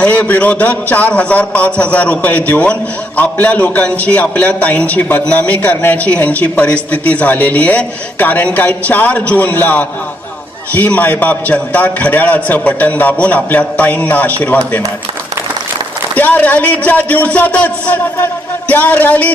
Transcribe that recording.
हे विरोधक 4000 5000 रुपये देऊन आपल्या लोकांची, आपल्या ताईंची बदनामी करण्याची ह्यांची परिस्थिती झालेली आहे. कारण काय, 4 जूनला ही मायबाप जनता घड्याळाचं बटन दाबून आपल्या ताईंना आशीर्वाद देणार. त्या रॅलीच्या दिवसातच, त्या रॅली.